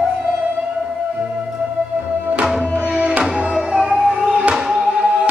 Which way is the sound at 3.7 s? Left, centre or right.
Centre.